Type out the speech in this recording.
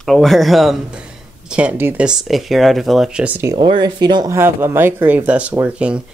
Or you can't do this if you're out of electricity, or if you don't have a microwave that's working.